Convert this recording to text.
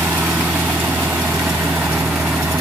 (no speech)